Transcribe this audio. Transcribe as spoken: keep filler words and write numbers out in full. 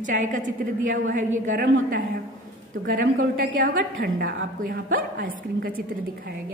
चाय का चित्र दिया हुआ है, ये गर्म होता है, तो गर्म का उल्टा क्या होगा? ठंडा। आपको यहाँ पर आइसक्रीम का चित्र दिखाया गया।